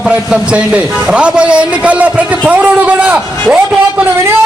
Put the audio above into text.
ప్రయత్నం చేయండి. రాబోయే ఎన్నికల్లో ప్రతి పౌరుడు కూడా ఓటు హక్కును వినియోగ.